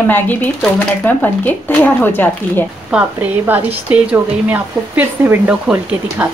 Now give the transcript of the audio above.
Maggi भी 2 minute में बनके तैयार हो जाती है। बाप रे, बारिश तेज हो गई। मैं आपको फिर से विंडो खोल के दिखाती।